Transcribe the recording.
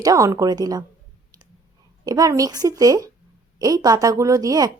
On করে দিলাম। এবার মিক্সিতে এই পাতাগুলো দিয়ে।